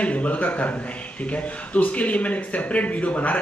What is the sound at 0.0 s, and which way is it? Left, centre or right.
A man's voice, left.